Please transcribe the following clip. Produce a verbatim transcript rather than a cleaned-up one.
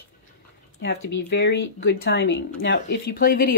You have to be very good timing. Now, if you play video